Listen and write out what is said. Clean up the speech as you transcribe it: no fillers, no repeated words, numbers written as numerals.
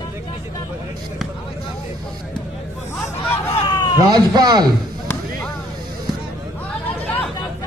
Rajpal.